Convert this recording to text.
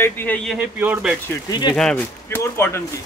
है ये है प्योर बेडशीट, ठीक है, दिखाएं अभी। प्योर कॉटन की।